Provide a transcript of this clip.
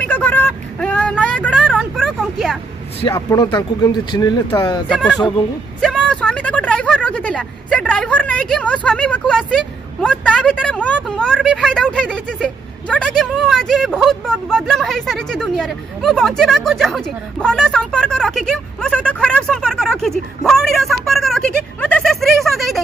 ଘର ନୟାଗଡ଼ ରଣପୁର କଙ୍କିଆ। ସେ ଆପଣ ତାଙ୍କୁ କେମିତି ଚିହ୍ନିଲେ ତାପସ ବାବୁଙ୍କୁ? ସେ ମୋ ସ୍ୱାମୀ ତାକୁ ଡ୍ରାଇଭର ରଖିଥିଲା। ସେ ଡ୍ରାଇଭର ନେଇକି ମୋ ସ୍ୱାମୀ ପାଖକୁ ଆସି ମୋ ତା ଭିତରେ ମୋର ବି ଫାଇଦା ଉଠେଇ ଦେଇଛି ସେ, ଯୋଉଟା କି ମୁଁ ଆଜି ବହୁତ ବଦନାମ ହେଇସାରିଛି ଦୁନିଆରେ। ମୁଁ ବଞ୍ଚିବାକୁ ଚାହୁଁଛି। ଭଲ ସମ୍ପର୍କ ରଖିକି ମୋ ସହିତ ଖରାପ ସମ୍ପର୍କ ରଖିଛି, ଭଉଣୀର ସମ୍ପର୍କ ରଖିକି ମତେ ସେ ସ୍ତ୍ରୀ ସଜେଇ।